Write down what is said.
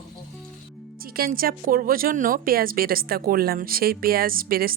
Chicken চাপ করবো জন্য পেঁয়াজ বেরেস্তা করলাম। সেই পেঁয়াজ বেরেস্তা।